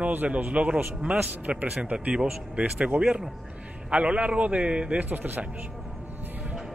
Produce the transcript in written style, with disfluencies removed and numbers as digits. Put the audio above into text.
De los logros más representativos de este gobierno a lo largo de estos 3 años.